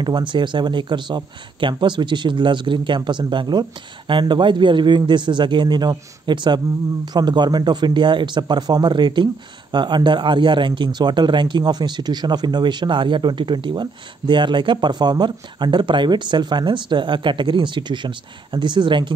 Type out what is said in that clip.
1.17 acres of campus, which is in lush green campus in Bangalore. And why we are reviewing this is again, it's from the government of India, it's a performer rating under ARIIA ranking. So Atal Ranking of Institution of Innovation, ARIIA 2021, they are like a performer under private self-financed category institutions. And this is ranking.